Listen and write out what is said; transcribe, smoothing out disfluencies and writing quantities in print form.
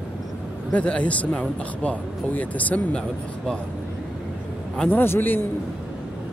بدأ يسمع الأخبار أو يتسمع الأخبار عن رجل.